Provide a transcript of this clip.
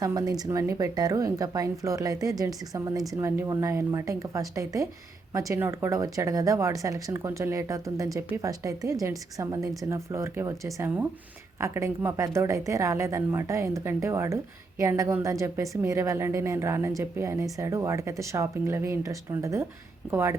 సంబంధించినవన్నీ పెట్టారు. ఇంకా పైన ఫ్లోర్లో అయితే జెంట్స్కి సంబంధించినవన్నీ ఉన్నాయన్నమాట. ఇంకా ఫస్ట్ అయితే మా చిన్నోడు కూడా వచ్చాడు కదా, వాడు సెలక్షన్ కొంచెం లేట్ అవుతుందని చెప్పి ఫస్ట్ అయితే జెంట్స్కి సంబంధించిన ఫ్లోర్కే వచ్చేసాము. అక్కడ ఇంక మా పెద్దోడు అయితే రాలేదన్నమాట. ఎందుకంటే వాడు ఎండగా ఉందని చెప్పేసి మీరే వెళ్ళండి నేను రానని చెప్పి అనేసాడు. వాడికైతే షాపింగ్లు అవి ఇంట్రెస్ట్ ఉండదు. ఇంకా వాడి.